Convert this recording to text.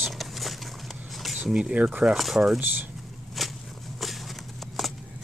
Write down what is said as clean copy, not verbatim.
Some neat aircraft cards.